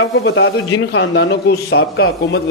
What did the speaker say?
आपको बता दूं, जिन खानदानों को साबका हुकूमत।